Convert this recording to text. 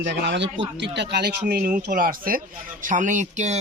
দেখেন আমাদের প্রত্যেকটা কালেকশনই নিউ চলে আসছে। সামনে ঈদকে।